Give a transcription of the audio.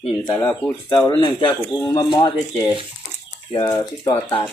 Niam ntxawm los kuj tsis txawj ua lub neej thiab, kuv kuj mob mob thiab ces yog sib tso tas.